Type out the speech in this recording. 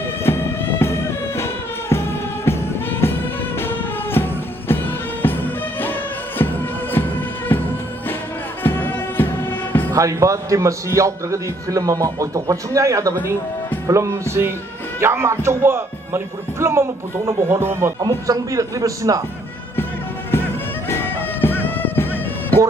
ꯍꯥꯏꯔꯤꯕ ꯇꯤꯝ ꯑꯁꯤ ꯌꯥꯎꯗ꯭ꯔꯒꯗꯤ ꯐꯤꯂꯝ ꯑꯃ ꯑꯣꯏꯊꯣꯛꯄ ꯁꯨꯡꯌꯥ ꯌꯥꯗꯕꯅꯤ꯫ ꯐꯤꯂꯝꯁꯤ ꯌꯥꯝꯅ ꯑꯆꯧꯕ ꯃꯅꯤꯄꯨꯔꯤ ꯐꯤꯂꯝ ꯑꯃ ꯄꯨꯊꯣꯛꯅꯕ ꯍꯣꯠꯅꯕ ꯑꯃꯨꯛ ꯆꯪꯕꯤꯔꯛꯂꯤꯕꯁꯤꯅ।